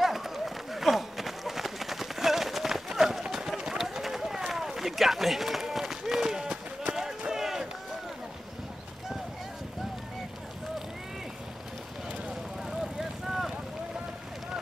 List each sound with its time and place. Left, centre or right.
0.0 s run: centre
12.6 s vehicle: centre